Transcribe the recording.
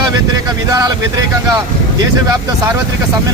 వ్యతిరేక విధానాలకు వ్యతిరేకంగా దేశవ్యాప్త సార్వత్రిక సమ్మె.